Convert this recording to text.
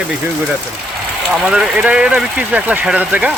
বেশি করে আমাদের এটা বিক্রি হচ্ছে 1,60,000 টাকা।